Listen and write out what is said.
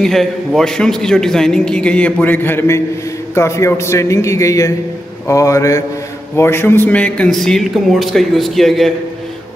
है। वॉशरूम्स की जो डिज़ाइनिंग की गई है पूरे घर में काफ़ी आउटस्टैंडिंग की गई है और वॉशरूम्स में कंसील्ड कमोड्स का यूज़ किया गया है।